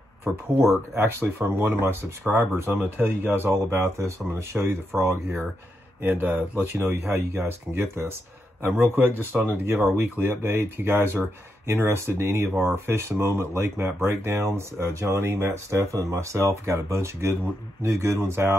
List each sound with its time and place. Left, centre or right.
0.7 s speech: right
2.7 s speech: right
3.5 s speech: right
6.0 s speech: right
6.7 s speech: right